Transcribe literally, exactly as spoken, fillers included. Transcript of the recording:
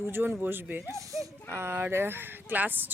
দুজন বসবে। আর ক্লাস।